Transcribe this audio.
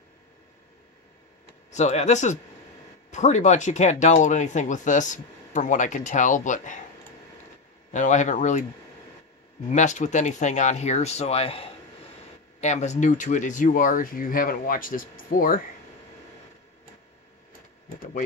So yeah, this is pretty much, you can't download anything with this from what I can tell, but I know I haven't really messed with anything on here, so I am as new to it as you are if you haven't watched this before. Get the